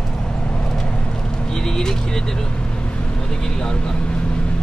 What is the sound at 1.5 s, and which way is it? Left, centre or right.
Speech, centre.